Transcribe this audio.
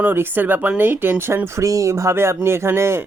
কোনো রিস্কের ব্যাপার নেই, টেনশন ফ্রিভাবে আপনি এখানে।